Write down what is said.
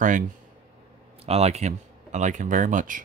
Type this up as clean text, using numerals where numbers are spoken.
Krang. I like him. I like him very much.